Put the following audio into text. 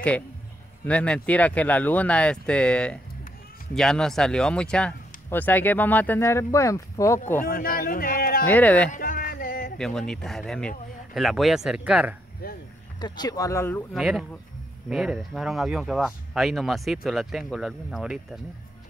Que no es mentira que la luna ya no salió mucha. O sea que vamos a tener buen foco. Mire, ve. Bien bonita se ve, mire. Se la voy a acercar. Qué chiva la luna. Mire, mire. No era un avión que va. Ahí nomasito la tengo la luna ahorita, mire.